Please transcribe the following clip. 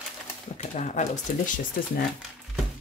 Look at that, that looks delicious, doesn't it?